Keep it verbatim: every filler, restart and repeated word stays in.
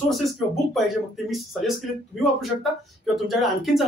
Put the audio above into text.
Sources किंवा book पाहिजे, मग ते मी सजेस्ट केले, तुम्ही वापरू शकता किंवा तुमच्याकडे आणखीन.